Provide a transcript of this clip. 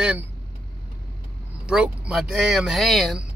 Then broke my damn hand.